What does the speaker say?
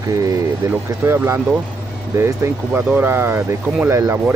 De lo que estoy hablando, de esta incubadora, de cómo la elaboré.